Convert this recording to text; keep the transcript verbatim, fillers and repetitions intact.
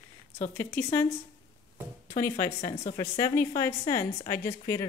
So fifty cents, twenty-five cents. So for seventy-five cents, I just created